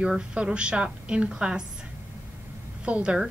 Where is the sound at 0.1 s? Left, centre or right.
Centre.